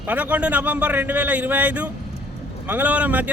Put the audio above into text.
11 November 2025 మంగళవారం మధ్య.